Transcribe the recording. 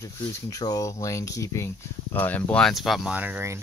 Cruise control, lane keeping, and blind spot monitoring.